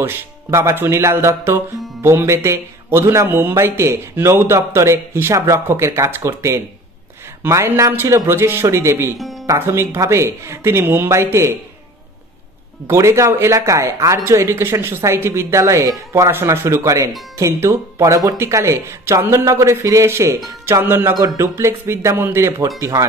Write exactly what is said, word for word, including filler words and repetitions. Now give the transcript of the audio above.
বাবা চুনিলাল দত্ত বোম্বেতে, অধুনা মুম্বাইতে নৌ দপ্তরে হিসাব রক্ষকের কাজ করতেন। মায়ের নাম ছিল ব্রজেশ্বরী দেবী। প্রাথমিকভাবে তিনি মুম্বাইতে গোরেগাঁও এলাকায় আর্য এডুকেশন সোসাইটি বিদ্যালয়ে পড়াশোনা শুরু করেন, কিন্তু পরবর্তীকালে চন্দননগরে ফিরে এসে চন্দননগর ডুপ্লেক্স বিদ্যা মন্দিরে ভর্তি হন।